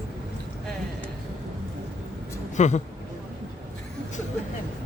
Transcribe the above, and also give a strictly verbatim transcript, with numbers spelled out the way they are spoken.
Ee,